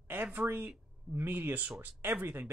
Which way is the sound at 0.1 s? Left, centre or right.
Right.